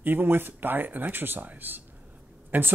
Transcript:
even with diet and exercise. And so